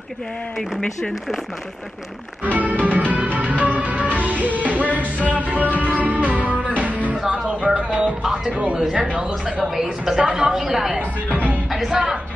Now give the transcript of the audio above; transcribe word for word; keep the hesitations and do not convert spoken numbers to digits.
Yeah. Big mission to smuggle stuff in. Horizontal, vertical, optical illusion. It looks like a vase, but then Stop talking about it. I decided.